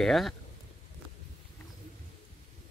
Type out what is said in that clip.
Á.